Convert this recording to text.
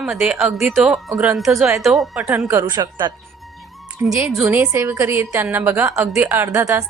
मध्ये अगदी तो ग्रंथ जो आहे तो पठण करू शकतात. जे जुने सेवेकरी आहेत त्यांना बघा अगदी अर्धा तास.